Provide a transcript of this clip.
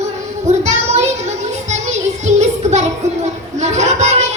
ബുർദാ മൗലിദ് മജ്ലിസ് തന്നിൽ ഇഷ്കിൻ മിസ്ക് പരക്കുന്നു. മർഹബ.